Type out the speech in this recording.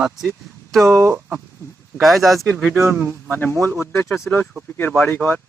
জানাচ্ছি। তো গাইজ, আজকের ভিডিওর মানে মূল উদ্দেশ্য ছিল শফিকের বাড়িঘর।